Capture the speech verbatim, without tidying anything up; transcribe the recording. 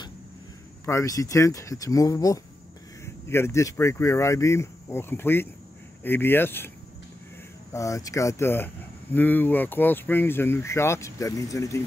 Privacy tint, it's movable. You got a disc brake rear I-beam, all complete, A B S. Uh, it's got uh, new uh, coil springs and new shocks, if that means anything.